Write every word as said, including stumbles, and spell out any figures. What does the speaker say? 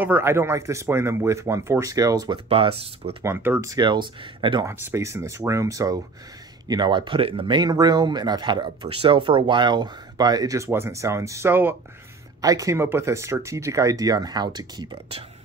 However, I don't like displaying them with one four scales, with busts, with one third scales. I don't have space in this room, so you know, I put it in the main room and I've had it up for sale for a while, but it just wasn't selling. So I came up with a strategic idea on how to keep it.